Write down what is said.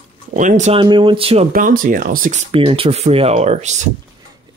One time I went to a bouncy house experience for 3 hours.